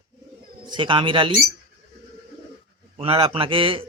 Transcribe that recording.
শেখ আমির আলী, ওনারা আপনাকে।